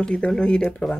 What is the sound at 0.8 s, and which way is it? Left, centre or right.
Speech, left.